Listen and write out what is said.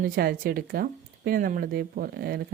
ഒന്ന് ചതച്ചെടുക്കുക. പിന്നെ നമ്മളിതേപോലെ.